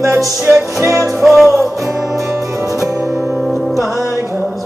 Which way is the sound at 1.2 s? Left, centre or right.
Centre.